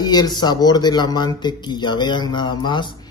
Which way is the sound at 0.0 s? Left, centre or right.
Centre.